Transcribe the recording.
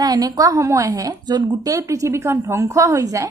এনেকুৱা সময় আহে য'ত গোটেই পৃথিৱীখন ধ্বংস হৈ যায়।